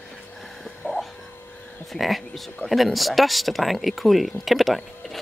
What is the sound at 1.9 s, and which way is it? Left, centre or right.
Speech, centre.